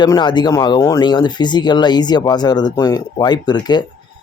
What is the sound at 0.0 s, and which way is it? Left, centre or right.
Speech, centre.